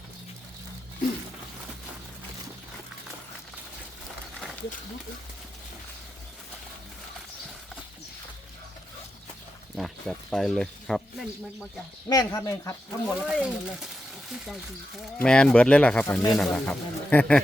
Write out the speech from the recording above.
อ่ะ จัดไปเลยครับ แม่นมันบ่จ้ะ แม่นครับ แม่นครับ ทั้งหมดเลยครับ ทั้งหมดเลย ที่ใจดีแท้ แม่นเบิดเลยล่ะครับ อันนี้นั่นแหละครับ